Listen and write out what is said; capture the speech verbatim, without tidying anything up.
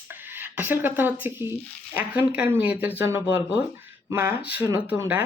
আসল কথা হচ্ছে কি, এখনকার মেয়েদের জন্য বলবো, মা শোনো তোমরা।